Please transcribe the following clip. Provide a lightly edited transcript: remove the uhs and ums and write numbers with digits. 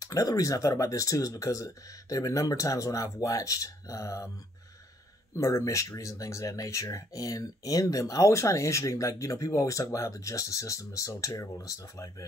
Another reason I thought about this too is because there have been a number of times when I've watched murder mysteries and things of that nature, and in them, I always find it interesting, like, you know, people always talk about how the justice system is so terrible and stuff like that.